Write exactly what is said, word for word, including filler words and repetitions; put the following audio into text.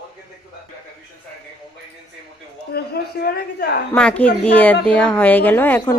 মাকে দিয়ে দেওয়া হয়ে গেল এখন।